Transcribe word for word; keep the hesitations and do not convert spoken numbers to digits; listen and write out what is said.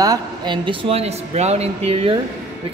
Black, and this one is brown interior. We